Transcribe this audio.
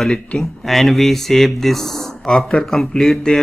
And we save this. After complete their